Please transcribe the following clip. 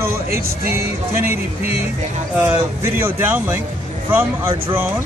HD 1080p video downlink from our drone.